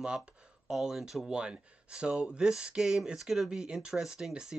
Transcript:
Up all into one. So this game, it's going to be interesting to see.